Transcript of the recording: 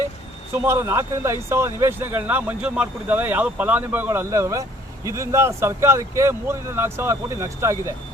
ಸುಮಾರು 4,000ರಿಂದ 5,000 ನಿವೇಶನಗಳನ್ನ ಮಂಜೂರು ಮಾಡಿಕೊಟ್ಟಿದ್ದಾರೆ. ಯಾರು ಫಲಾನುಭವಿಗಳು ಅಲ್ಲವೇ. ಇದರಿಂದ ಸರ್ಕಾರಕ್ಕೆ 3,000ರಿಂದ 4,000 ಕೋಟಿ ನಷ್ಟ ಆಗಿದೆ.